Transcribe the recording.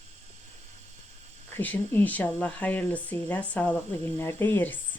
Kışın inşallah hayırlısıyla sağlıklı günlerde yeriz.